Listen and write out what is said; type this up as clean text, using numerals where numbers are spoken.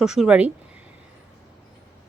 শ্বশুরবাড়ি।